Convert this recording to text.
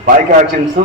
Boycott actions.